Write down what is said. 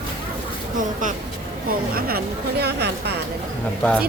ของป่า ของอาหาร เขาเรียกอาหารป่าเลยนะ อาหารป่า.